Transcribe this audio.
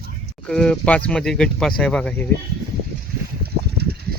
5मध्ये गट पास आहे बघा हे.